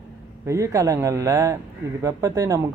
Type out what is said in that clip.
வெயில் காலங்களில் இது வெப்பத்தை நமக்கு.